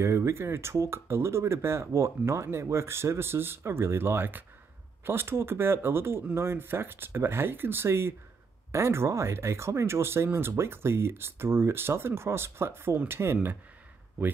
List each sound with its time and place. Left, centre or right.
0.0 s speech: right